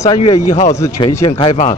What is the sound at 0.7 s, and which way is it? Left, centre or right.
Speech, centre.